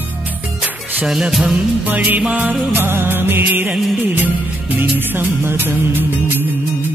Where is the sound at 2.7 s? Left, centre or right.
Right.